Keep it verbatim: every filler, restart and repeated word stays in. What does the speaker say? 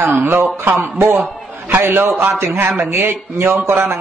លោកខំបួសហើយលោកអត់ចង្ហាន់ល្ងាចញោមគ្រាន់តែ។